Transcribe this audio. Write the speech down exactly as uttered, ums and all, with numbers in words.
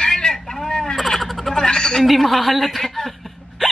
Halata. Hindi mahalata.